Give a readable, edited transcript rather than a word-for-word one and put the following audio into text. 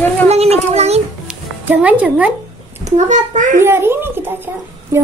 Ulangin aja, ulangin. Jangan, jangan. Nggak apa-apa. Biar ini kita aja.